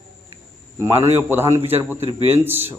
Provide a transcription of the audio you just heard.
মাননীয় প্রধান বিচারপতির বেঞ্চ।